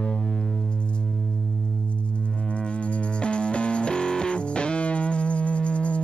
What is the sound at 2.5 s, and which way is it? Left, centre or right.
Music, left.